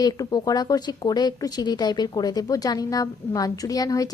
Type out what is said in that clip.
একটু পকোড়া করছি, করে একটু চিলি টাইপের করে দেবো। জানি না মাঞ্চুরিয়ান হয়েছে।